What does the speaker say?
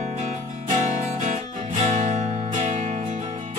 (no speech)